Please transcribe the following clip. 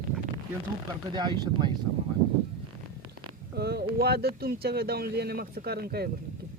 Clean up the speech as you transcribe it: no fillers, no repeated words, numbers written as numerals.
त्यांचा उपकार कधी आयुष्यात नाही विसरणार आम्ही. वाद तुमच्या दावणीला येण्यामागचं कारण काय आहे बरं नक्की?